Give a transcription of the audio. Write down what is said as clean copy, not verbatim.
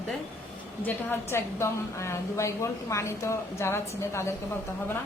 যেটা হচ্ছে একদম দুবাই গোল্ড মানে তো যারা চিনে তাদেরকে বলতে হবে না।